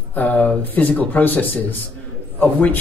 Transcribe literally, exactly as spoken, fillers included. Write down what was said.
Uh, physical processes of which